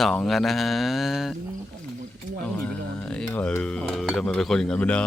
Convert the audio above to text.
2กันนะฮะ โอ้ยเออทำไมเป็นคนอย่างนั้นไม่ได้